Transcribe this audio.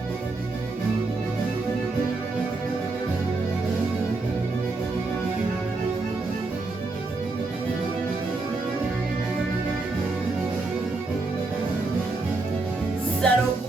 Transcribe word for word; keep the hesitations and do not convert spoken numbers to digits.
Za rogu.